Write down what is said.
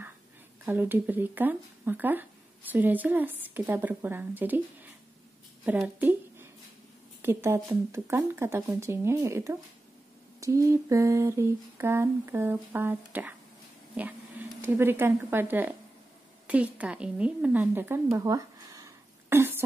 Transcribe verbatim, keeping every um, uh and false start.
Kalau diberikan, maka sudah jelas kita berkurang. Jadi berarti kita tentukan kata kuncinya yaitu diberikan kepada. Ya, diberikan kepada Tika ini menandakan bahwa.